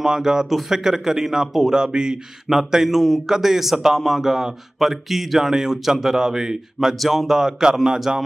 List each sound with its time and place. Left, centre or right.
0.0 s speech: centre
2.7 s a man's voice: centre